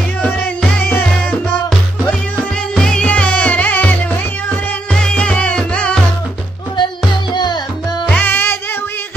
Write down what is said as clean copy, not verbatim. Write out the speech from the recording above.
ويور الليامة ويور اللياران ويور الليامة. هذا.